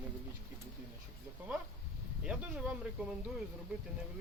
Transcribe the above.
Невеличкий будиночок для комах. Я дуже вам рекомендую зробити невеличкий.